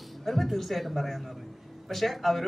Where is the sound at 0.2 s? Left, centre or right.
Centre.